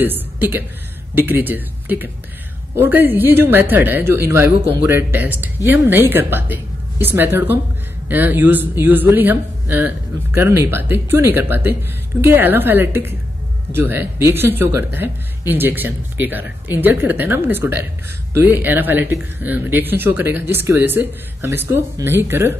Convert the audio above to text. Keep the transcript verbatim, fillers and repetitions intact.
ठीक है, डिक्रीजेस, ठीक है। और गाइस ये जो मेथड है, जो इन vivo Congo red test, ये हम नहीं कर पाते, इस मेथड को हम यूज यूजुअली हम कर नहीं पाते। क्यों नहीं कर पाते? क्योंकि एनाफाइलेटिक जो है रिएक्शन शो करता है इंजेक्शन के कारण, इंजेक्ट करते हैं ना हम इसको डायरेक्ट, तो ये anaphylactic reaction show करेगा, जिसकी वजह से हम इसको नहीं कर।